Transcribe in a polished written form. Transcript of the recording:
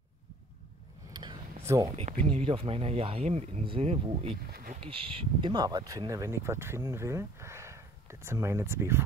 So, ich bin hier wieder auf meiner Geheiminsel, wo ich wirklich immer was finde, wenn ich was finden will. Das sind meine zwei.